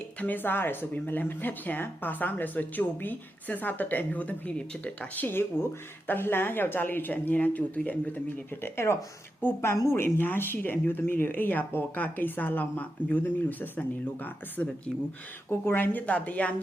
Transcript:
ထမင်းစားရတယ်ဆိုပြီးမလဲမနှက်ဖြန်ဘာစားမလဲဆိုကြိုပြီးစဉ်းစားတတ်တဲ့အမျိုးသမီးတွေဖြစ်တဲ့ဒါရှေ့ရေးကိုတလှမ်းယောက်ျားလေးတွေအမြဲတမ်းကြိုတွေးတဲ့အမျိုးသမီးတွေဖြစ်တယ်အဲ့တော့ပူပန်မှုတွေအများရှိတဲ့အမျိုးသမီးတွေအိပ်ရာပေါ်ကကိစ္စလောက်မှအမျိုးသမီးတွေဆက်ဆံနေလို့ကအဆင်မပြေဘူး။ကိုကိုရိုင်းမေတ္တာတရား။